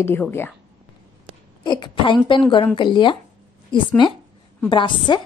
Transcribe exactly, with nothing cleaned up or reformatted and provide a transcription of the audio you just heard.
Ready हो गया। एक फ्राइंग पैन गरम कर लिया, इसमें ब्रश से।